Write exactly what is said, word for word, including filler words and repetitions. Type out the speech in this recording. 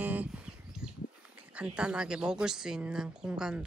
간단하게 먹을 수 있는 공간도.